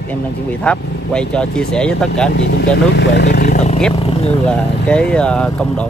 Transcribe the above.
Em đang chuẩn bị tháp quay cho chia sẻ với tất cả anh chị trong cả nước về cái kỹ thuật ghép cũng như là cái công đoạn.